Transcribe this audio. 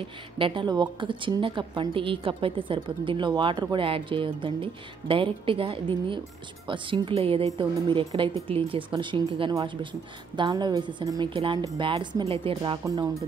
Dettol ఒక్క చిన్న cup అంటే ఈ కప్ అయితే సరిపోతుంది. దీనిలో వాటర్ కూడా యాడ్ చేయొద్దండి. డైరెక్ట్గా దీన్ని షింక్లో ఏదైతే ఉందో మీరు ఎక్కడైతే క్లీన్ చేసుకుని షింక్ కానీ వాష్ బేసిన్ దానిలో వేసేసాను. మీకు ఎలాంటి బ్యాడ్ స్మెల్ అయితే రాకుండా ఉంటుంది.